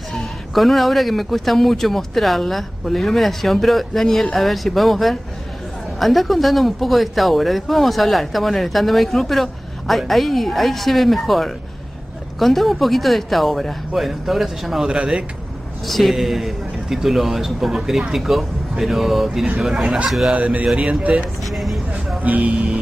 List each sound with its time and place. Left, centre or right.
0.1 s speech: centre
15.9 s speech: centre
20.2 s speech: right
21.5 s speech: centre
22.2 s speech: right